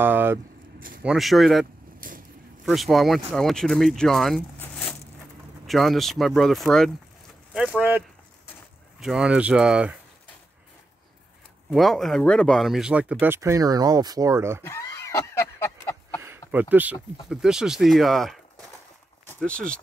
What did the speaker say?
I want to show you that. First of all, I want you to meet John. John, this is my brother Fred. Hey, Fred. John is, well, I read about him. He's like the best painter in all of Florida. But this is